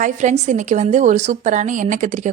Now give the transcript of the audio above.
Hi friends, இன்றைக்கி வந்து ஒரு சூப்பரான எண்ணெய் கத்திரிக்காய்.